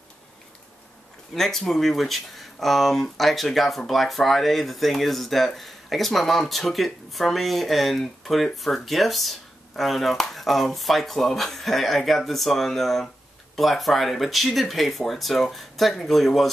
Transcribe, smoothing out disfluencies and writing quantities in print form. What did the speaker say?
Next movie, which I actually got for Black Friday. The thing is that I guess my mom took it from me and put it for gifts. I don't know. Fight Club. I got this on Black Friday, but she did pay for it, so technically it was.